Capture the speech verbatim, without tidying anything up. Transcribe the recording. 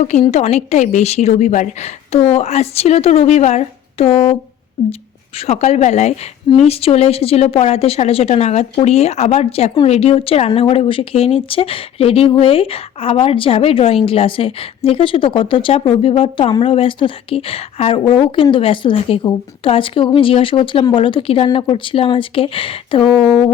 কিন্তু অনেকটাই বেশি রবিবার। তো আজ ছিল তো রবিবার, তো সকালবেলায় মিস চলে এসেছিলো পড়াতে সাড়ে ছটা নাগাদ, পড়িয়ে আবার এখন রেডি হচ্ছে, রান্নাঘরে বসে খেয়ে নিচ্ছে, রেডি হয়েই আবার যাবে ড্রয়িং ক্লাসে। দেখেছো তো কত চাপ, রবিবার তো আমরাও ব্যস্ত থাকি আর ওরাও কিন্তু ব্যস্ত থাকে খুব। তো আজকে ওকে আমি জিজ্ঞাসা করছিলাম, বলো তো কী রান্না করছিলাম আজকে? তো।